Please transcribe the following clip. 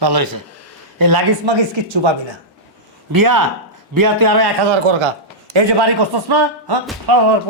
ভালো হয়েছে, এই লাগিস মাগিস কিচ্ছু পাবি না। বিয়া বিয়া তুই আরো 1000 করগা। এই যে বাড়ি করছস না, হ্যাঁ।